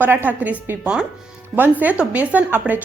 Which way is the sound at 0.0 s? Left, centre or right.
Right.